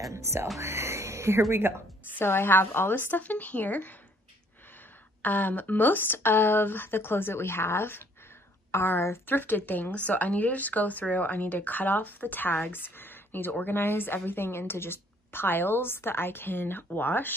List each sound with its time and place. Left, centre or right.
0.1 s speech: right
2.1 s a woman's voice: left
5.2 s speech: left
9.7 s speech: left